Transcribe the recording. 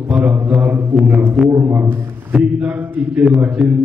Para dar una forma digna y que la gente.